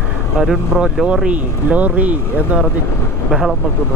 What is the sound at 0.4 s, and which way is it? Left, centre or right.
Speech, centre.